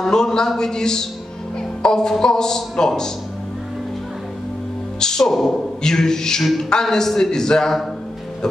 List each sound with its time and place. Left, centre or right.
0.0 s speech: centre
5.0 s speech: centre